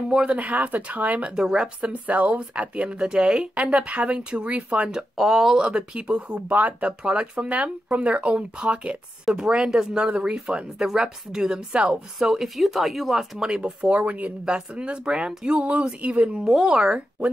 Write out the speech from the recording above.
More than half the time, the reps themselves at the end of the day end up having to refund all of the people who bought the product from them from their own pockets. The brand does none of the refunds. The reps do themselves. So if you thought you lost money before when you invested in this brand, you lose even more when